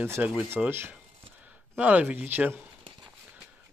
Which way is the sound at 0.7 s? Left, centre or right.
Right.